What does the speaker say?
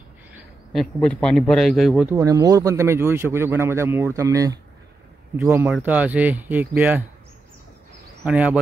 એ ખૂબ જ પાણી ભરાઈ ગયું હતું. અને મોર પણ તમે જોઈ શકો છો, ઘણા બધા મોર તમને જોવા મળતા હશે, એક બે. અને આ.